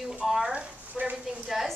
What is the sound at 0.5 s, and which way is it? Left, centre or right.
Speech, right.